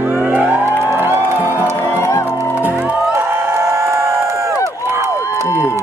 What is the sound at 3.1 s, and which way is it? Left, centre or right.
Crowd, right.